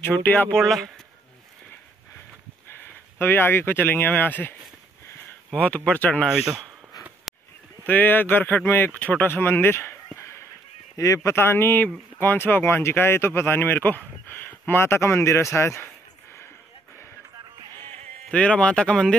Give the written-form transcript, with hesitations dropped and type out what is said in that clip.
छुट्टी आप पोड़ला, अभी आगे को चलेंगे हम यहाँ से, बहुत ऊपर चढ़ना अभी तो। ये है गरखट में एक छोटा सा मंदिर, ये पता नहीं कौन से भगवान जी का है, ये तो पता नहीं मेरे को, माता का मंदिर है शायद। तो ये रहा माता का मंदिर।